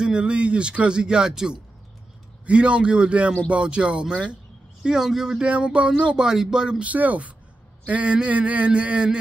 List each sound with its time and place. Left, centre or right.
0.0 s speech: right
5.4 s speech: right
6.8 s speech: right